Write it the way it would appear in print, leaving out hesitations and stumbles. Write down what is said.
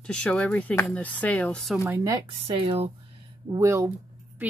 to show everything in this sale. So my next sale will be